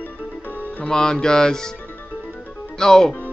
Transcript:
Come on, guys. No!